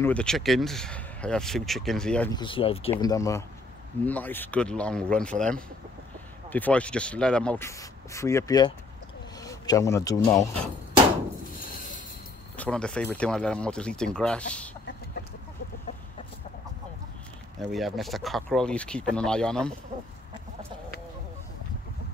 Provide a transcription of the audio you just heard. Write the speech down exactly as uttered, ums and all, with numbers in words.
With the chickens, I have a few chickens here, and you can see I've given them a nice good long run for them. Before I used to just let them out free up here, which I'm gonna do now. It's one of the favorite things when I let them out is eating grass. There we have Mister Cockerel, he's keeping an eye on them.